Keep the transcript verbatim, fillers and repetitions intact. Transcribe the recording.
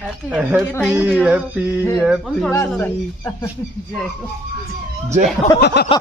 Happy happy happy. Jai.